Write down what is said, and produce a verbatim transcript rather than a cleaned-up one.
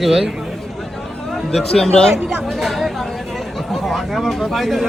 ভাই দেখছি আমরা।